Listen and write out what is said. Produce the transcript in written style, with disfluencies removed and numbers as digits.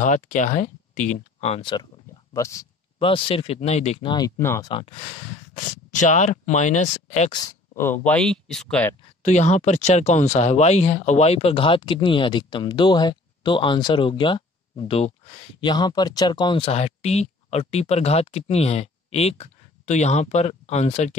घात क्या है 3, आंसर हो गया। बस बस सिर्फ इतना ही देखना है, इतना आसान। 4 minus x Y square, तो यहाँ पर चर कौन सा है, वाई है, और वाई पर घात कितनी है, अधिकतम 2 है, तो आंसर हो गया 2। यहाँ पर चर कौन सा है, टी, और टी पर घात कितनी है, 1, तो यहाँ पर आंसर क्या।